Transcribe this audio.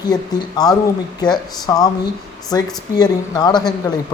இலக்கியத்தில் ஆர்வமிக்க சாமி ஷேக்ஸ்பியரின் நாடகங்களைப்.